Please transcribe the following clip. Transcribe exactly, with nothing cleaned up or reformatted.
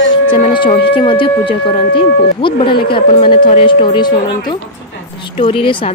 ସେମାନେ ସହିକି ମଧ୍ୟ ପୂଜା କରନ୍ତି। ବହୁତ ବଢ଼ିଆ ଲାଗେ। ଆପଣମାନେ ଥରେ ଷ୍ଟୋରି ଶୁଣନ୍ତୁ। ଷ୍ଟୋରିରେ।